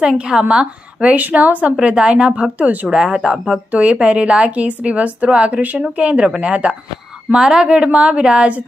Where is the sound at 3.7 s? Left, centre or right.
Right.